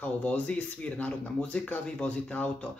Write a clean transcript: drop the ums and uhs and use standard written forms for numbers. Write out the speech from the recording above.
Kao vozi, svira narodna muzika, vi vozite auto.